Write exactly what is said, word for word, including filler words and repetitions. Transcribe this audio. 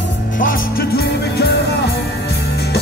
Ah, je te trouve écœurant.